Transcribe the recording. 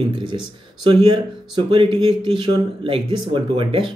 Increases. So here superheating is shown like this 1 to 1 dash.